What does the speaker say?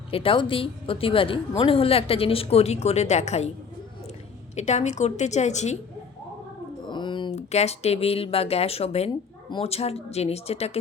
এটাও দিই প্রতিবারই, মনে হলো একটা জিনিস করি, করে দেখাই। এটা আমি করতে চাইছি গ্যাস টেবিল বা গ্যাস ওভেন মোছার জিনিস, যেটাকে।